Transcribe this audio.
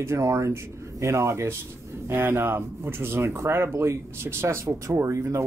Agent Orange in August, and which was an incredibly successful tour, even though